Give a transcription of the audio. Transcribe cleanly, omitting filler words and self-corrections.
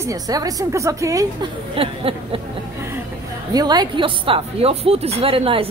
Business, everything is okay? We like your stuff. Your food is very nice.